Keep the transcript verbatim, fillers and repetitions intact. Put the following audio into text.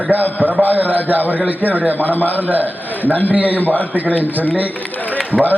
பிரபாகர் ராஜா அவர்களுக்கு என்னுடைய மனமார்ந்த நன்றியையும் வாழ்த்துக்களையும் சொல்லி வர.